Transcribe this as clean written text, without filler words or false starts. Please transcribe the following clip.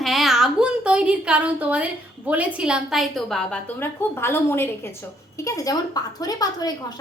হ্যাঁ, আগুন তৈরির কারণ তোমাদের বলেছিলাম, তাই তো বাবা, তোমরা খুব ভালো মনে রেখেছো, ঠিক আছে? যেমন পাথরে পাথরে ঘষা।